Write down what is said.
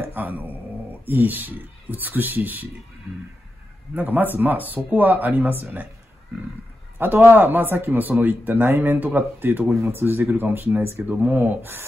いいし、美しいし、うん、なんかまずまあそこはありますよね。うん。あとは、まあさっきもその言った内面とかっていうところにも通じてくるかもしれないですけども、